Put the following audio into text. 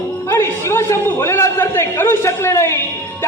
आणि शिवशंभू भोलेनाथ जर ते करू शकले नाही.